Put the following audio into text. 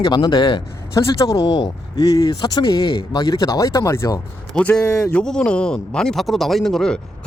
게 맞는데 현실적으로 이 사춤이 막 이렇게 나와 있단 말이죠. 어제 이 부분은 많이 밖으로 나와 있는 거를.